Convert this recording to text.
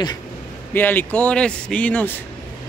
Mira, licores, vinos.